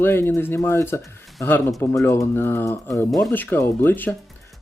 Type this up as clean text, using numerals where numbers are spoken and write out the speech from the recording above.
Клеєні, не знімаються. Гарно помальована мордочка, обличчя.